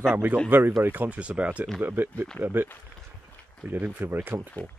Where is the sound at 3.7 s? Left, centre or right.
Right.